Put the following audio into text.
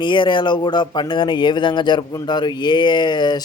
మీ ఏరియాలో కూడా పండుగను ఏ విధంగా జరుపుకుంటారు, ఏ ఏ